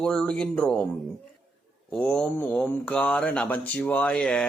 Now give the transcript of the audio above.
கொள்கின்றோம். ஓம் ஓம்கார நமச்சிவாய.